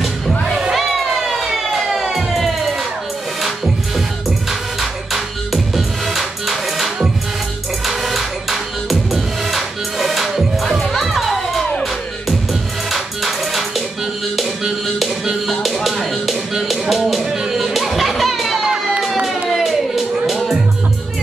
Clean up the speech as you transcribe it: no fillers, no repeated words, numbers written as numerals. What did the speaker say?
5, 4, 1.